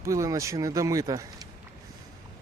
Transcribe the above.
Пилена, ще не домита.